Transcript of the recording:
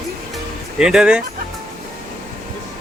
ఏంటది?